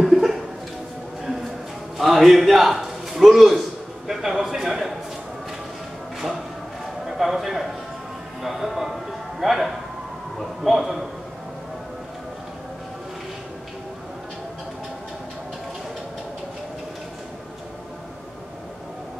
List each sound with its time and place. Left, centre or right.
0.0 s music: centre
2.0 s a man's voice: centre
7.1 s a man's voice: centre